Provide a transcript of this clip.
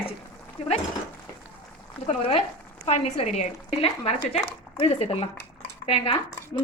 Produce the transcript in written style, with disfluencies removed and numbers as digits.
இது கூட இதுக்கு ஒரு 5 மினிட்ஸில் ரெடி ஆகிடும். இதில் அரைச்சி வச்ச விழுது சேர்த்துடலாம். தேங்காய்.